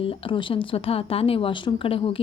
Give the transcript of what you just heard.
ರೋಷನ್ ಸ್ವತಃ ತಾನೇ ವಾಶ್ರೂಮ್ ಕಡೆ ಹೋಗಿ.